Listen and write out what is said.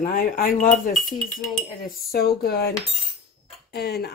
I love this seasoning. It is so good. And